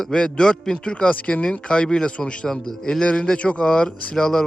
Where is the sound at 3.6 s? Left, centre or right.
Centre.